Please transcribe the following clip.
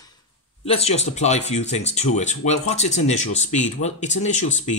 Let's just apply a few things to it. Well, what's its initial speed? Well, its initial speed